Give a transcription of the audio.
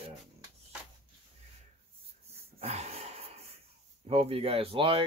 Hope you guys like.